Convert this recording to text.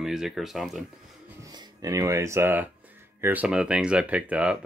music or something. Anyways, here's some of the things I picked up.